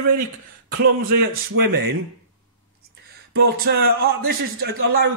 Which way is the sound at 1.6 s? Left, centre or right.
Right.